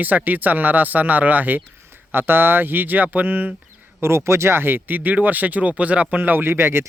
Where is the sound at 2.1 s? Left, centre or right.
Right.